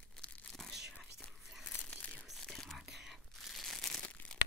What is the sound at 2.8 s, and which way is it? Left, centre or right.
Crumpling, centre.